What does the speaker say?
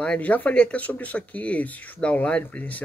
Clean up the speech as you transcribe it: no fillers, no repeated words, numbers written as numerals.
Já falei até sobre isso aqui, estudar online, presencial.